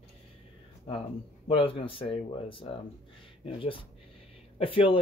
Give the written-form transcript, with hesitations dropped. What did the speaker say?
What I was going to say was, just I feel like.